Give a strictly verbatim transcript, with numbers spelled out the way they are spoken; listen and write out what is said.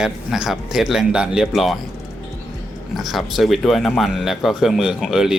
สนะครับ test แรงดันเรียบร้อย นะครับ service ด้วยน้ำมันและก็เครื่องมือของ Öhlins.